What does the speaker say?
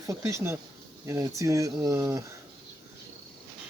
Фактично ці